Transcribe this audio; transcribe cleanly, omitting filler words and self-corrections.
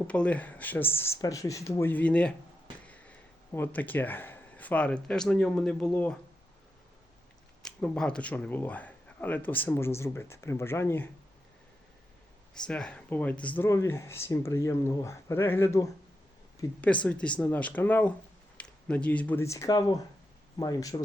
Викопали ще з Першої світової війни. От таке. Фари теж на ньому не було. Ну, багато чого не було. Але то все можна зробити при бажанні. Все, бувайте здорові, всім приємного перегляду. Підписуйтесь на наш канал. Надіюсь, буде цікаво. Маємо що.